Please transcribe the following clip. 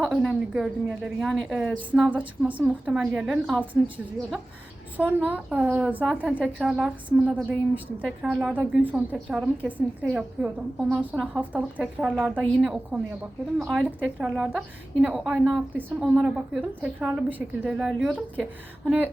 Önemli gördüğüm yerleri, yani sınavda çıkması muhtemel yerlerin altını çiziyordum. Sonra zaten tekrarlar kısmında da değinmiştim. Tekrarlarda gün sonu tekrarımı kesinlikle yapıyordum. Ondan sonra haftalık tekrarlarda yine o konuya bakıyordum. Ve aylık tekrarlarda yine o ay ne yaptıysam onlara bakıyordum. Tekrarlı bir şekilde ilerliyordum ki hani.